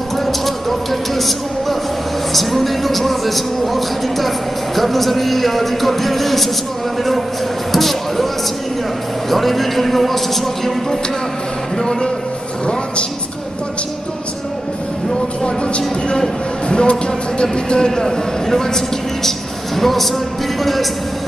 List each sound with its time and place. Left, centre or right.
0.2 s a sound: centre
2.3 s speech: centre
9.3 s speech: centre
11.8 s speech: left
15.4 s speech: left
17.8 s a man's voice: centre